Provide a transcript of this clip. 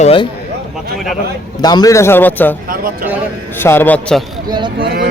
ভাই দামড়িটা সার বাচ্চা, সার বাচ্চা।